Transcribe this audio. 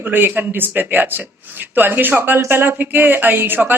এগুলো এখানে ডিসপ্লেতে আছে। তো আজকে সকালবেলা থেকে এই সকাল।